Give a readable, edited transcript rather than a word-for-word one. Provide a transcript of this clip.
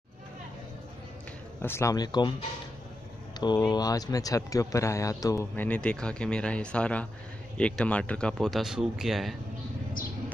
अस्सलाम वालेकुम। तो आज मैं छत के ऊपर आया तो मैंने देखा कि मेरा ये सारा एक टमाटर का पौधा सूख गया है।